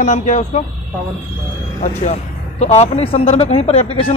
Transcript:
नाम क्या है उसका? पवन। अच्छा, तो आपने इस संदर्भ में कहीं पर एप्लीकेशन?